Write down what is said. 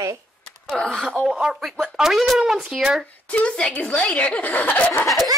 Are we the only ones here? 2 seconds later.